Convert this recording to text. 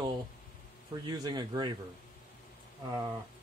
For using a graver.